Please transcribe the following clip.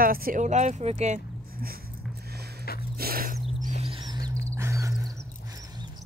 Start it all over again.